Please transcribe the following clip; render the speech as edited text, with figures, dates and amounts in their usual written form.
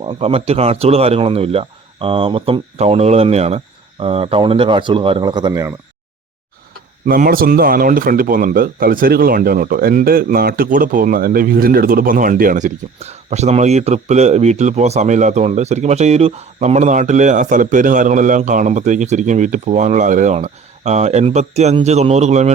മറ്റ് കാഴ്ചകൾ കാര്യങ്ങളൊന്നുമില്ല. മൊത്തം ടൗണുകൾ തന്നെയാണ്. ടൗണിന്റെ കാഴ്ചകളും കാര്യങ്ങളൊക്കെ തന്നെയാണ്. നമ്മുടെ സ്വന്തം ആനവണ്ടി ഫ്രണ്ടിൽ പോകുന്നുണ്ട്. തലശ്ശേരിക്കുള്ള വണ്ടിയാണ് കേട്ടോ. എന്റെ നാട്ടിൽ കൂടെ പോകുന്ന, എന്റെ വീടിന്റെ അടുത്തൂടെ പോകുന്ന വണ്ടിയാണ് ശരിക്കും. പക്ഷേ നമ്മൾ ഈ ട്രിപ്പിൽ വീട്ടിൽ പോകാൻ സമയമില്ലാത്തതുകൊണ്ട് ശരിക്കും, പക്ഷേ ഈ ഒരു നമ്മുടെ നാട്ടിലെ ആ സ്ഥലപ്പേരും കാര്യങ്ങളെല്ലാം കാണുമ്പോഴത്തേക്കും ശരിക്കും വീട്ടിൽ പോകാനുള്ള ആഗ്രഹമാണ്. 85-90 കിലോമീറ്റർ.